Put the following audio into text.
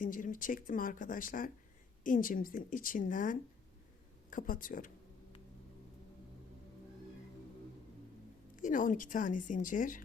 Zincirimi çektim arkadaşlar. İncimizin içinden kapatıyorum. Yine 12 tane zincir.